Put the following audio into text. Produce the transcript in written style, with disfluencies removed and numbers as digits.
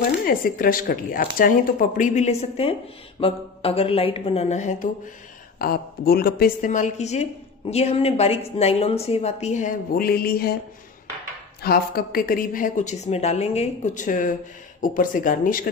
ना ऐसे क्रश कर लिया। आप चाहें तो पपड़ी भी ले सकते हैं, अगर लाइट बनाना है तो आप गोलगप्पे इस्तेमाल कीजिए। ये हमने बारीक नाइलॉन सेव आती है वो ले ली है, हाफ कप के करीब है। कुछ इसमें डालेंगे, कुछ ऊपर से गार्निश कर।